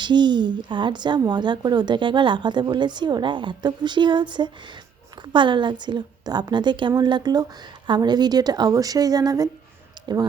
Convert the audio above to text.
আর যা মজা করে ওদেরকে একবার লাফাতে বলেছি, ওরা এত খুশি হয়েছে, খুব ভালো লাগছিল। তো আপনাদের কেমন লাগলো আমার এই ভিডিওটা অবশ্যই জানাবেন এবং।